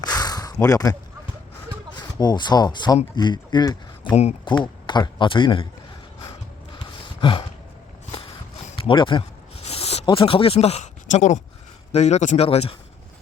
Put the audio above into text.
머리 아프네. 5, 4, 3, 2, 1, 0, 9, 8. 아, 저기네, 저기. 하, 머리 아프네요. 아무튼 가보겠습니다. 창고로. 내일 일할 거 준비하러 가야죠.